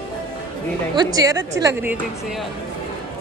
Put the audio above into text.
वो चेयर अच्छी लग रही है तुमसे यार।